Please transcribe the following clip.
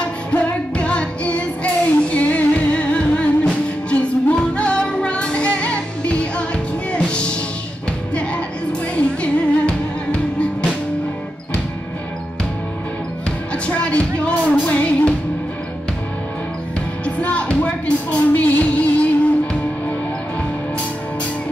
Her gut is aching. Just wanna run and be a kish. Dad is waking. I tried it your way. It's not working for me.